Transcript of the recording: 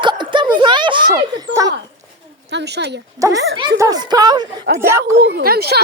Там знаєш що? Там що є? Там справжнє. А де Google? Там що?